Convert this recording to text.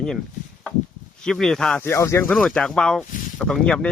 ยิน คลิปนี้ถ้าสิเอาเสียงธนูจากเบาก็ต้องเงียบแหน่